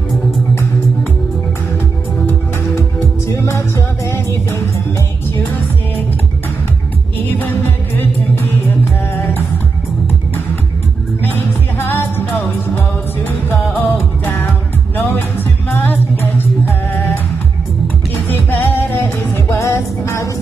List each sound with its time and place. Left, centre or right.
3.3 s music: left
10.0 s music: left